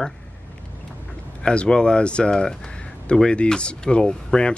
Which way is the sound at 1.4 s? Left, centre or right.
Centre.